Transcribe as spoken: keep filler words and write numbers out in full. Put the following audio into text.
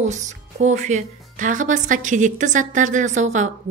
Соус, кофе, тағы басқа керекті заттарды жасауға.